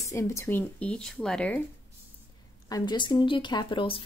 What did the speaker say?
In between each letter. I'm just going to do capitals.